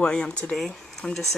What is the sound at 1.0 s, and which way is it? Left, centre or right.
Speech, centre.